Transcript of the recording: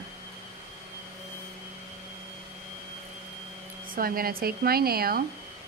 So I'm going to take my nail.